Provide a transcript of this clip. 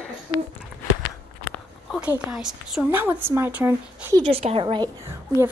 Okay guys, so now it's my turn. He just got it right. We have